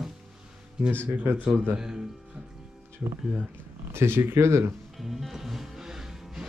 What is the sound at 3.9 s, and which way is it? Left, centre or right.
Speech, right.